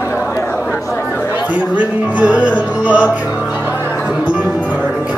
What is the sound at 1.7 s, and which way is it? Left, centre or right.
Music, centre.